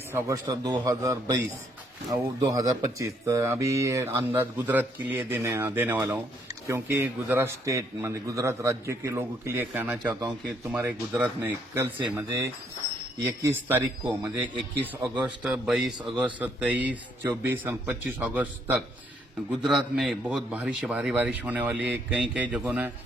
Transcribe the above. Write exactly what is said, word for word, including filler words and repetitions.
अगस्त दो हज़ार बाईस और दो हज़ार पच्चीस। तो अभी ये अंदाज गुजरात के लिए देने देने वाला हूँ, क्योंकि गुजरात स्टेट मतलब गुजरात राज्य के लोगों के लिए कहना चाहता हूँ कि तुम्हारे गुजरात में कल से म्हणजे इक्कीस तारीख को, म्हणजे इक्कीस अगस्त, बाईस अगस्त, तेईस, चौबीस और पच्चीस अगस्त तक गुजरात में बहुत भारी से भारी बारिश होने वाली है। कई कई जगहों में।